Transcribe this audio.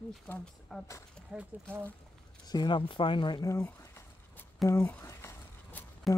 Goosebumps up head to toe. See, and I'm fine right now. No. No.